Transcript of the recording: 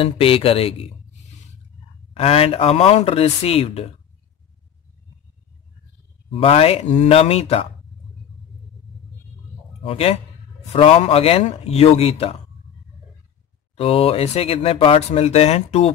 पे करेगी। And amount received by Namita, okay, from again Yogita. तो ऐसे कितने पार्ट्स मिलते हैं? 2।